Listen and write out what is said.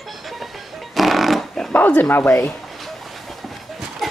That ball's in my way.